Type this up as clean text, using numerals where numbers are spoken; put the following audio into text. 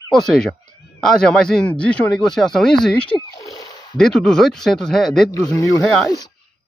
Ou seja, ah, Zé, mas existe uma negociação? Existe. Dentro dos 800, dentro dos R$ 1.000.